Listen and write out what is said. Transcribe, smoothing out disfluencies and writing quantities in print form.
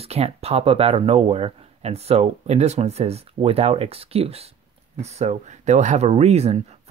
Can't pop up out of nowhere. And so in this one it says without excuse. And so they'll have a reason.